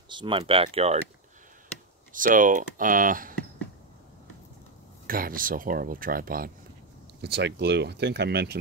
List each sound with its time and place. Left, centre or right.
0.1 s speech: right
2.1 s speech: right
5.0 s speech: right